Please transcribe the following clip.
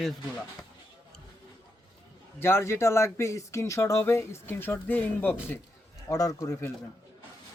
ড্রেসগুলা। যার যেটা লাগবে স্ক্রিনশট হবে, স্ক্রিনশট দিয়ে ইনবক্সে অর্ডার করে ফেলবেন।